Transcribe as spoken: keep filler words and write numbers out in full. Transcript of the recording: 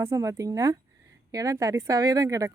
மாதம் பார்த்திங்கன்னா இடம் தரிசாகவே தான் கிடக்கும்.